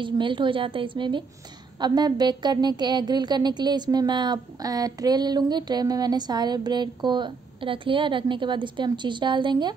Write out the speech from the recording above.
Melt हो जाता है इसमें भी। अब मैं बेक करने के ग्रिल करने के लिए इसमें मैं ट्रे ले लूँगी। ट्रे में मैंने सारे ब्रेड को रख लिया। रखने के बाद इस पर हम चीज़ डाल देंगे।